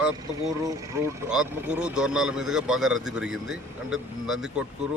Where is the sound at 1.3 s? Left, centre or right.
Centre.